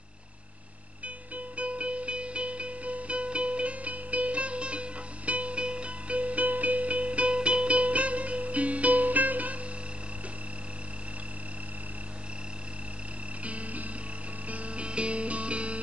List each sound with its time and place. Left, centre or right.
1.0 s music: right
13.4 s music: right